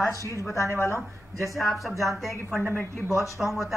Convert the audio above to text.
चीज बताने वाला हूँ। जैसे आप सब जानते हैं कि फंडामेंटली बहुत स्ट्रांग होता है।